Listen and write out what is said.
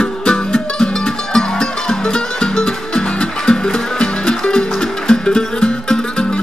(no speech)